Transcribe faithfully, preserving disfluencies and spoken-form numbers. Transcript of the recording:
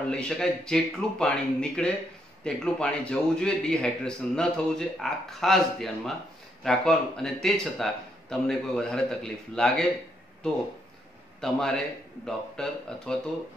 લઈ શકાય. જેટલું પાણી નીકળે તેટલું પાણી જવું જોઈએ, ડિહાઇડ્રેશન ન થવું જોઈએ, આ ખાસ ધ્યાનમાં રાખવાનું. અને તે છતાં તમને કોઈ વધારે તકલીફ લાગે તો તમારે ડૉક્ટર અથવા તો